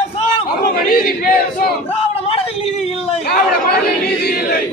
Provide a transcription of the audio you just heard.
சமூக நீதி பேசும். திராவிட மாடலில் நீதி இல்லை. திராவிட மாடலில் நீதி இல்லை.